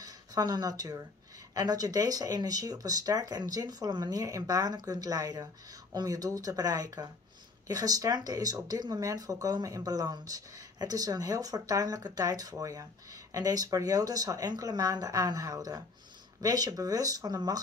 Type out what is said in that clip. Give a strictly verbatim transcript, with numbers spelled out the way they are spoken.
Van de natuur. En dat je deze energie op een sterke en zinvolle manier in banen kunt leiden om je doel te bereiken. Je gesternte is op dit moment volkomen in balans. Het is een heel fortuinlijke tijd voor je. En deze periode zal enkele maanden aanhouden. Wees je bewust van de macht.